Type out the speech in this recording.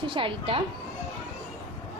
শাড়িটা।